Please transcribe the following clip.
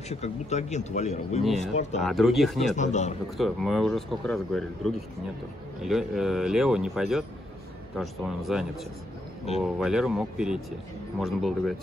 Вообще как будто агент Валера. Вы его в Спартак, Нет, а других нет. Краснодар. Кто? Мы уже сколько раз говорили, других нету. Лео не пойдет, потому что он занят сейчас. Да. Валера мог перейти. Можно было договориться.